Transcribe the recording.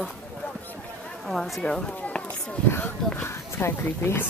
A while to go. It's kind of creepy.